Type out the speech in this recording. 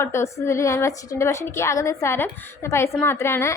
Photos ഇതിൽ ഞാൻ വെച്ചിട്ടുണ്ട്. പക്ഷേ എനിക്ക് ആകെ നിസ്സാരം പൈസ മാത്രമാണ്.